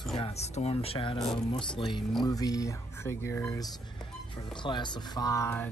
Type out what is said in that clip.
We got Storm Shadow, mostly movie figures for the class of 5.